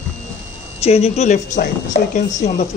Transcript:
Changing to left side. So you can see on the